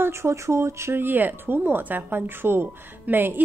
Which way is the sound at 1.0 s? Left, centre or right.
Right.